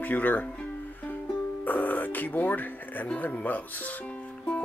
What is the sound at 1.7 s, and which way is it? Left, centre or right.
Speech, left.